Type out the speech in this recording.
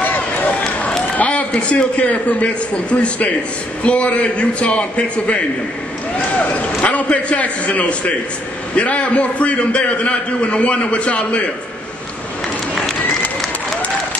I have concealed carry permits from 3 states, Florida, Utah, and Pennsylvania. I don't pay taxes in those states, yet I have more freedom there than I do in the one in which I live.